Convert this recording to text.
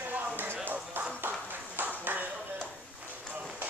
It's up.